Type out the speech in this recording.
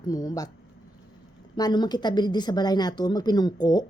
Mo, but maano man kita diri sa balay naton, magpinungko.